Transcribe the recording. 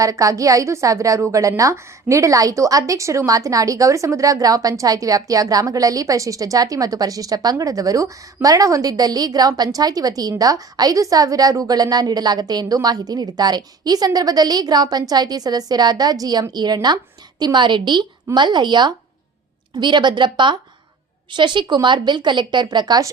ಪರಿಹಾರಕ್ಕಾಗಿ 5,000 ರುಗಳನ್ನು ನೀಡಲಾಯಿತು. ಅಧ್ಯಕ್ಷರು ಮಾತನಾಡಿ, ಗೌರಸಮುದ್ರ ಗ್ರಾಮ ಪಂಚಾಯಿತಿ ವ್ಯಾಪ್ತಿಯ ಗ್ರಾಮಗಳಲ್ಲಿ ಪರಿಶಿಷ್ಟ ಜಾತಿ ಮತ್ತು ಪರಿಶಿಷ್ಟ ಪಂಗಡದವರು ಮರಣ ಹೊಂದಿದ್ದಲ್ಲಿ ಗ್ರಾಮ ಪಂಚಾಯಿತಿ ವತಿಯಿಂದ 5,000 ರುಗಳನ್ನು ನೀಡಲಾಗುತ್ತೆ ಎಂದು ಮಾಹಿತಿ ನೀಡಿದ್ದಾರೆ. ಈ ಸಂದರ್ಭದಲ್ಲಿ ಗ್ರಾಮ ಪಂಚಾಯಿತಿ ಸದಸ್ಯರಾದ GM Iranna, Thimmareddy, Mallayya, Veerabhadrappa, Shashikumar, bill collector Prakash.